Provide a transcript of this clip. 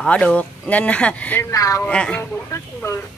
Được nên Đêm nào cô cũng thức 10.